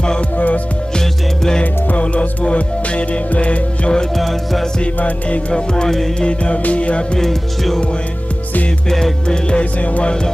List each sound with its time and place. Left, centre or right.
0.9 s music: centre
1.6 s music: left
4.2 s music: centre
5.5 s music: centre
6.2 s music: left
7.2 s music: centre
9.3 s music: left